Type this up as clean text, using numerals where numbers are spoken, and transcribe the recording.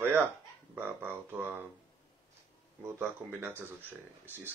הוויה באותה הקומבינציה הזאת שהזכרתי.